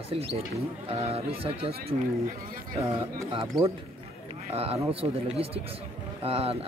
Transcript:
Facilitating researchers to board and also the logistics. And